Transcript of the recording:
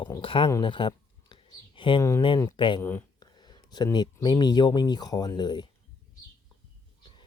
ของข้างนะครับ แห้งแน่นแกร่ง สนิทไม่มีโยกไม่มีคอนเลย